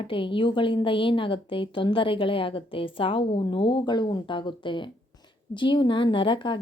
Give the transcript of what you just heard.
ಇವುಗಳಿಂದ ಏನಾಗುತ್ತೆ? ತೊಂದರೆಗಳೇ ಆಗುತ್ತೆ, ಸಾವು ನೋವುಗಳು ಉಂಟಾಗುತ್ತೆ, ಜೀವನ ನರಕ.